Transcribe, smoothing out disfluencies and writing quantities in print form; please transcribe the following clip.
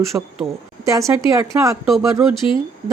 शकतो. त्यासाठी 18 ऑक्टोबर रोजी.